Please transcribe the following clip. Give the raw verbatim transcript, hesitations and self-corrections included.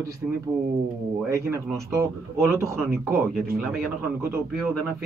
Τη στιγμή που έγινε γνωστό όλο το χρονικό, γιατί μιλάμε για ένα χρονικό το οποίο δεν αφήνει.